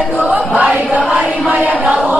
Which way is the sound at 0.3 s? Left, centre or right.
Centre.